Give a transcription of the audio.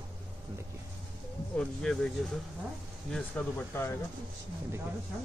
देखिए। और ये देखिए सर, ये इसका दुपट्टा आएगा। देखिए।